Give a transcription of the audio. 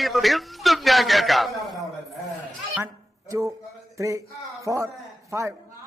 എന്തും ഞാൻ കേൾക്കാം. 1 2 3 4 5.